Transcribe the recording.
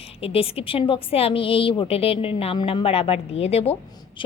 এই ডেসক্রিপশান বক্সে আমি এই হোটেলের নাম নাম্বার আবার দিয়ে দেবো।